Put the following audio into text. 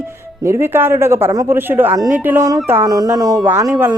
నిర్వికారుడగు పరమపురుషుడు అన్నిటిలోనూ తానున్నను వాని వలన.